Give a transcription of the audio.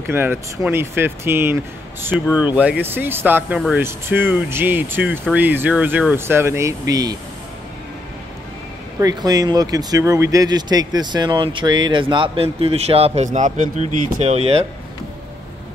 Looking at a 2015 Subaru Legacy. Stock number is 2G230078B. Pretty clean looking Subaru. We did just take this in on trade. Has not been through the shop, has not been through detail yet.